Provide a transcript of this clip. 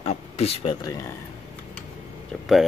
Habis baterainya. Coba.